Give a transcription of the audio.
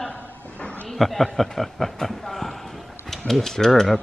There's Sarah up.